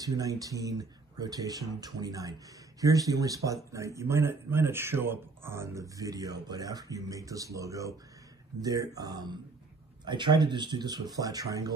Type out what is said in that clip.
219, rotation 29. Here's the only spot, now you might not show up on the video, but after you make this logo, there, I tried to just do this with flat triangle.